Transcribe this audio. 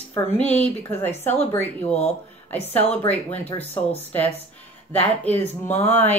For me, because I celebrate Yule, I celebrate winter solstice, that is my